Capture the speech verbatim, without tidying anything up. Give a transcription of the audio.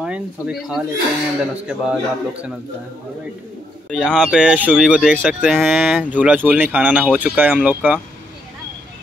Fine, अभी खा लेते हैं, then उसके बाद आप लोग से मिलते हैं। ऑलराइट, तो यहाँ पे शुभी को देख सकते हैं, झूला झूलनी खाना ना हो चुका है हम लोग का।